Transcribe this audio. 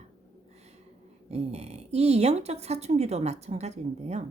이 영적 사춘기도 마찬가지인데요.